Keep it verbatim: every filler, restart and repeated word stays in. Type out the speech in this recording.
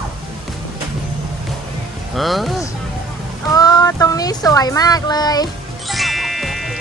โอ้ ตรงนี้สวยมากเลย